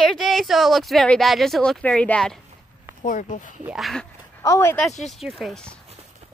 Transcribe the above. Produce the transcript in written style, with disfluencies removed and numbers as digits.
Hair today, so it looks very bad. Does it look very bad? Horrible. Yeah. Oh wait, that's just your face.